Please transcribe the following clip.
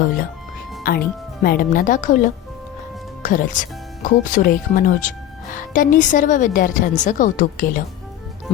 आणि मॅडमना दाखवलं. खरंच खूप सुरेख मनोज. त्यांनी सर्व विद्यार्थ्यांचं कौतुक केलं.